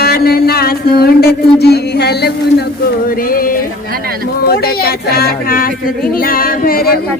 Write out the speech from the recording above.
ना सोंड तुझी हलवू नको रे, मोदकाचा घास तुला भरवू.